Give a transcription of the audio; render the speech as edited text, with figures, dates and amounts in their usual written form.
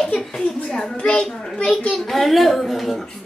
Bacon pizza. Bacon. I love.